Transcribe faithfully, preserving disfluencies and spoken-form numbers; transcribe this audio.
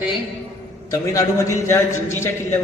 ते तमिळनाडूमधील ज्या जिंजीच्या किल्ल्यावर.